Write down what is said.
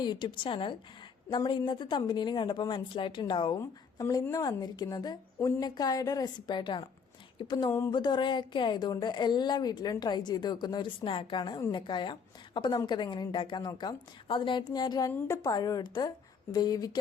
YouTube channel. നമ്മുടെ ഇന്നത്തെ തമ്പിനിയിലും കണ്ടപ്പോൾ മനസ്സിലായിട്ടുണ്ടാവും, നമ്മൾ ഇന്ന് വന്നിരിക്കുന്നത് ഉന്നക്കായയുടെ റെസിപ്പി ആയിട്ടാണ്. ഇപ്പോൾ നോമ്പ് തുറയൊക്കെ ആയതുകൊണ്ട് എല്ലാ വീട്ടിലും ട്രൈ ചെയ്ത് വെക്കുന്ന ഒരു സ്നാക്കാണ് ഉന്നക്കായ. അപ്പോൾ നമുക്കതെങ്ങനെ ഉണ്ടാക്കാൻ നോക്കാം. അതിനായിട്ട് ഞാൻ 2 പഴം എടുത്ത് വേവിക്കാൻ